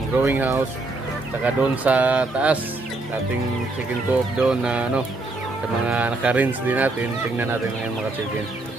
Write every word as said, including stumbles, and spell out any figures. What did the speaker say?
Growing house, saka doon sa taas, ating chicken coop doon na ano, sa mga naka-range din natin, tingnan natin ngayon mga chicken.